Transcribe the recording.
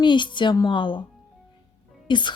Місця мало. Із.